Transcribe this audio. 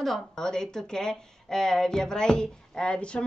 Ho detto che vi avrei diciamo